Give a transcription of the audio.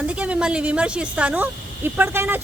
అందుకే మిమ్మల్ని విమర్శిస్తాను. ఇప్పటికైనా.